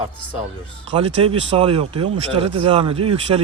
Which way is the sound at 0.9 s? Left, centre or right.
Centre.